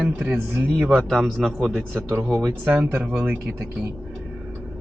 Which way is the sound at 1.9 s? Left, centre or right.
Right.